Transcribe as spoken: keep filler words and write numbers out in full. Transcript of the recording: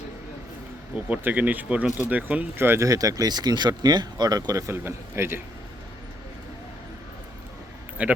উপর থেকে নিচ পর্যন্ত দেখুন, চয়েস হয়ে থাকলে স্ক্রিনশট নিয়ে অর্ডার করে ফেলবেন। এই যে এটা।